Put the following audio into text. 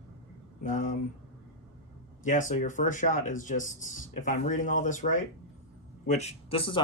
Yeah, so your first shot is just, if I'm reading all this right, which this is